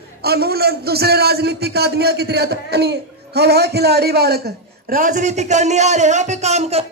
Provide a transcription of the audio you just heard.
हम उन दूसरे राजनीतिक आदमियों की तरह तो नहीं, हम हाँ खिलाड़ी बालक राजनीति करनी आ रहे यहाँ पे काम कर।